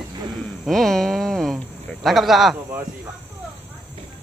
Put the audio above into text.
Tangkap sa ah.